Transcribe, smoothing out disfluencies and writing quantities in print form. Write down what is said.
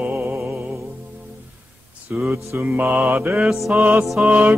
包まれ捧。